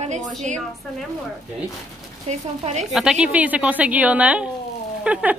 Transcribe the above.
Hoje, nossa, né, amor? Quem? Vocês são parecidos. Até que enfim você conseguiu, né?